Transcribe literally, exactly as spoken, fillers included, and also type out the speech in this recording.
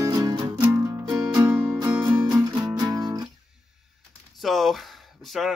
So we start.